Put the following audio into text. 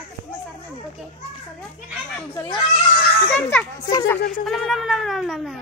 Pembesarnya nih. Oke. Bisa lihat? Tuh, bisa lihat? Bisa, bisa, bisa, bisa. Mana, mana, mana, mana, mana.